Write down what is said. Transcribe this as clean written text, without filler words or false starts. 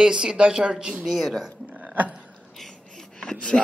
Desci da jardineira.